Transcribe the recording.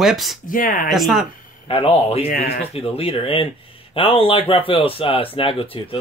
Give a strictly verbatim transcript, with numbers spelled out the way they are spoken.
Whips. That's Yeah, I mean, not at all. He's, yeah. he's supposed to be the leader. And, and I don't like Raphael's uh, Snaggletooth.